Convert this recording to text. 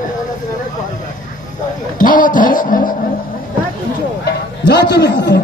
क्या बात है? जा तुम यहाँ से।